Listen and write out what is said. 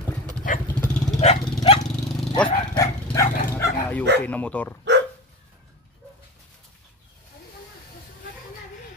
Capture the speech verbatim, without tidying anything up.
Boss, ating ayusin na motor.